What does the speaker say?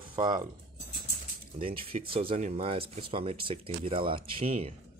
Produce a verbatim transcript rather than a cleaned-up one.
Falo, identifique seus animais, principalmente você que tem vira-latinha.